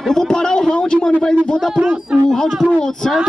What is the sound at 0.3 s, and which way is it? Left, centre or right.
Speech, left.